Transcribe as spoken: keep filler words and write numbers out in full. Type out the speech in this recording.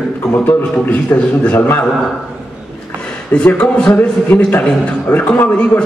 Como todos los publicistas, es un desalmado. Decía, ¿cómo saber si tienes talento? A ver, ¿cómo averiguas?